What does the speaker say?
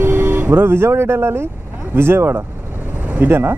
Bro Vijayawada ఎటు వెళ్ళాలి? విజయవాడ ఇటేనా?